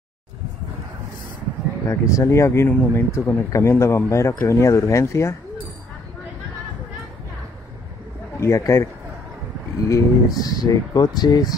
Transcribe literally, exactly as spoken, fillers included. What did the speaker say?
La que salía aquí en un momento con el camión de bomberos que venía de urgencia. Y acá y ese coche.